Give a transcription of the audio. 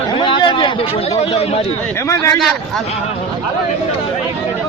હેમંત આવી જા.